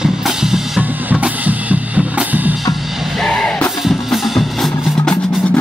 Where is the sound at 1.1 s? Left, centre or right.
Right.